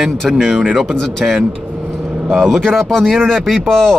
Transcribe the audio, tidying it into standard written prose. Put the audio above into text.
to noon. It opens at 10. Look it up on the internet, people.